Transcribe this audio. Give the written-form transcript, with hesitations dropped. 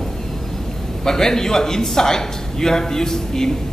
But when you are inside, you have to use in.